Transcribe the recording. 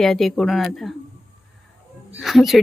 तिकडून आता.